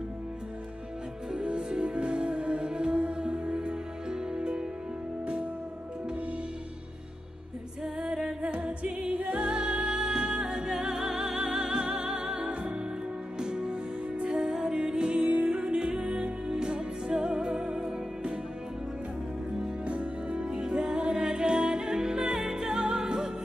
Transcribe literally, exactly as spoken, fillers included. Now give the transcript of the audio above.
아프지가 않아. 널 사랑하지 않아. 다른 이유는 없어. 미안하다는 말도.